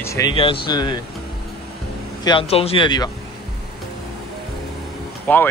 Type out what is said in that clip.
以前应该是非常中心的地方，华为。